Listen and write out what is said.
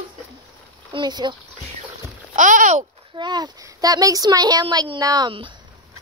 Let me feel. Oh, crap. That makes my hand like numb.